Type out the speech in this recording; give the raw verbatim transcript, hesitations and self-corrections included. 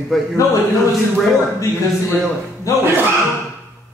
But you're, you're No, it, no, it's important derailing. You're because it, derailing. no, it's important.